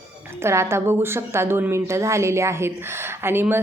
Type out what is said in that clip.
तर आता बघू शकता 2 मिनटं झालेले आहेत आणि मग.